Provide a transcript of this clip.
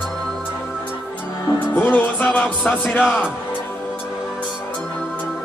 Olowooza bakusasira.